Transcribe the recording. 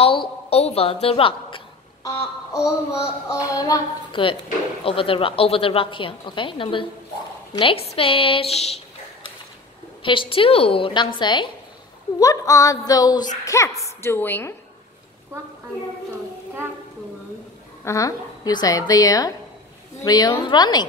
All over the rug. All over a rug. Good. Over the rug. Over the rug here. Okay. Number. Next page. Page 2. Đang say, what are those cats doing? What are the cats doing? You say they are real running.